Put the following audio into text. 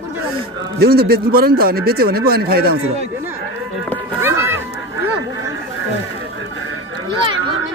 देऊ नि त, बेच्नु पऱ्यो नि त, अनि बेच्यो भने पो अनि फाइदा आउँछ त।